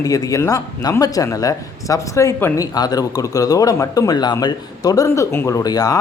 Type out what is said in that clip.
வேண்டியது எல்லாம் நம்ம சேனலை சப்ஸ்கிரைப் பண்ணி ஆதரவு கொடுக்கறதோடு மட்டுமில்லாமல் தொடர்ந்து உங்களுடைய